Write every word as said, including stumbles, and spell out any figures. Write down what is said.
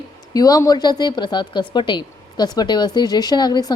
युवा मोर्चाचे प्रसाद कसपटे, कसपटे वस्ती ज्येष्ठ नागरिक.